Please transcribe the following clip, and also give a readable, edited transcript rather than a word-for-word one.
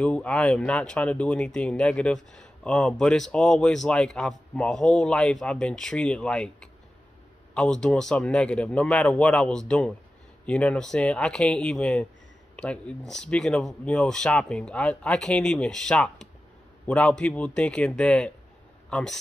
I am not trying to do anything negative. But it's always like my whole life I've been treated like I was doing something negative, no matter what I was doing. You know what I'm saying? I can't even, like, speaking of, you know, shopping, I can't even shop without people thinking that I'm